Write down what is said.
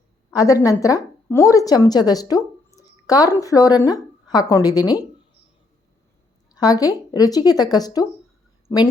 ಅದರ ನಂತರ 3 ಚಮಚದಷ್ಟು ಕಾರ್ನ್ ಫ್ಲೋರನ್ನು ಹಾಕ್ಕೊಂಡಿದ್ದೀನಿ. ಹಾಗೆ ರುಚಿಗೆ ತಕ್ಕಷ್ಟು.